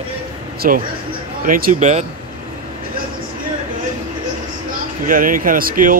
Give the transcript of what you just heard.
So it ain't too bad. If you got any kind of skill.